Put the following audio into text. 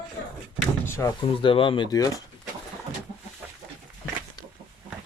İnşaatımız devam ediyor.